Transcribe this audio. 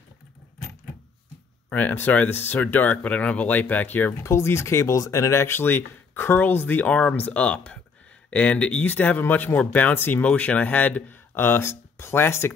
Right, I'm sorry this is so dark, but I don't have a light back here. Pulls these cables and it actually curls the arms up. And it used to have a much more bouncy motion. I had a plastic